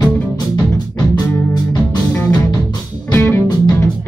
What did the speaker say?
(no speech)